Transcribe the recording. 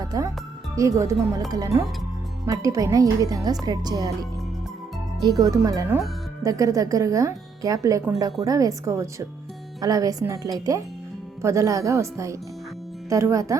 తర్వాత ఈ గోధుమ మొలకలను మట్టిపైన ఈ విధంగా స్ప్రెడ్ చేయాలి. ఈ గోధుమలను దగ్గర దగ్గరగా గ్యాప్ లేకుండా కూడా వేసుకోవచ్చు. అలా వేసినట్లయితే పొదలాగా వస్తాయి. తరువాత.